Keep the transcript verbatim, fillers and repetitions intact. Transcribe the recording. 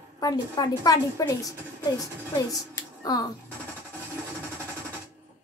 Bradley, Bradley, Bradley, please, please, please. Oh.